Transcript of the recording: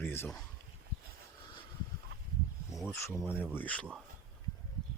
Різав. От що в мене вийшло.